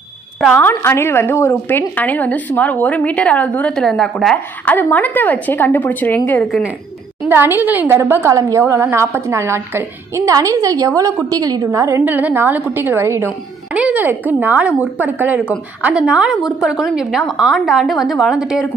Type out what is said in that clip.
ஒரு ஆண் அணில் வந்து ஒரு பெண் அணில் வந்து சுமார் 1 மீட்டர் அளவு தூரத்தில் இருந்தால் கூட அது மனத்தை வச்சே கண்டுபிடிச்சிடும் எங்கே இருக்குன்னு. இந்த அணில்களின் கர்ப்ப காலம் எவ்வளோனா 44 நாட்கள். இந்த அணில்கள் எவ்வளோ குட்டிகள் இடும்னா 2லேருந்து 4 குட்டிகள் வரை இடும். அணில்களுக்கு 4 முற்பற்கள் இருக்கும். அந்த 4 முற்பற்களும் எப்படின்னா ஆண்டாண்டு வந்து வளர்ந்துட்டே இருக்கும்.